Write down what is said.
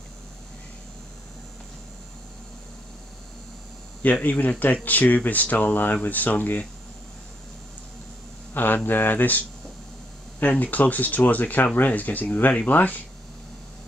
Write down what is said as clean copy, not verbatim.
Yeah, even a dead tube is still alive with Songir. And this end closest towards the camera is getting very black.